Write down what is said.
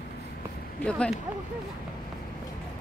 يلا.